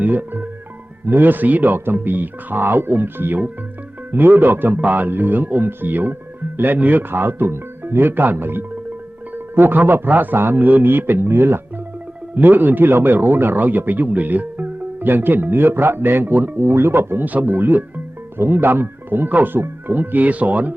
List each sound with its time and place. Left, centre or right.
0.0 s speech: right
16.6 s speech: right
17.2 s speech: right